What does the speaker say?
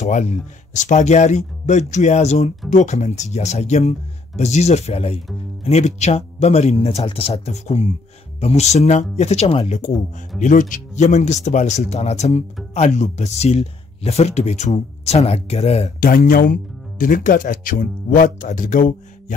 ስፓጊያሪ በእጁ የያዘውን document እያሳየም በዚህ ዝርፊያ ላይ እኔ ብቻ በመሪነት አልተሳተፍኩም፣ በሙስና የተጨማለቁ ሌሎች የመንግስት ባለስልጣናትም አሉበት ሲል ለፍርድ ቤቱ ተናገረ። ዳኛውም ድንጋጤያቸውን ዋጥ አድርገው።